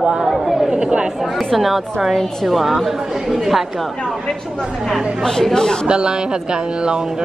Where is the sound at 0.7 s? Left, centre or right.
Right.